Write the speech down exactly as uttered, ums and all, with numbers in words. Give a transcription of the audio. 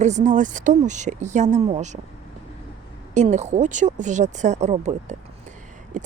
Призналась в тому, що я не можу і не хочу вже це робити. І